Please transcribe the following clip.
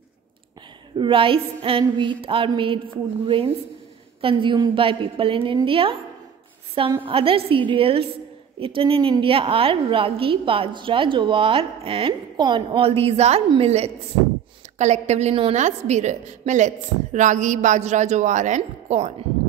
Rice and wheat are made food grains consumed by people in India. Some other cereals eaten in India are ragi, bajra, jowar and corn. All these are millets, collectively known as millets. Ragi, bajra, jowar and corn.